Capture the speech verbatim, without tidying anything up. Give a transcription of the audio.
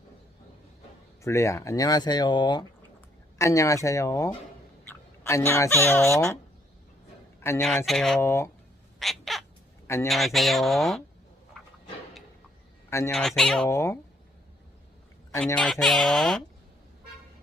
블레야, 안녕하세요. 안녕하세요. 안녕하세요. 안녕하세요. 안녕하세요. 안녕하세요. 안녕하세요.